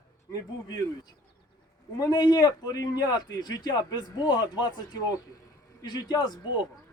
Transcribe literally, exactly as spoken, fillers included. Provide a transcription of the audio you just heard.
Не був віруючим. У мене є порівняти життя без Бога двадцять років і життя з Богом.